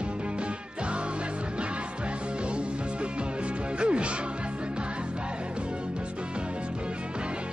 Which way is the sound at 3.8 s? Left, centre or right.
Right.